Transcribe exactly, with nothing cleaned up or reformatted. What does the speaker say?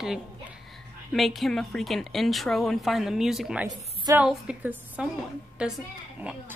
To make him a freaking intro and find the music myself because someone doesn't want.